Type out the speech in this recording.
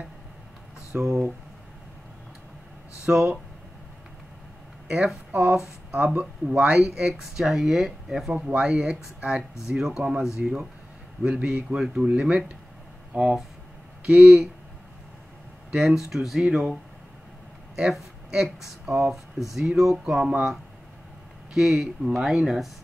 So f of अब yx चाहिए, f of yx at 0 comma 0 will be equal to limit of k tends to 0 fx of 0 comma k minus.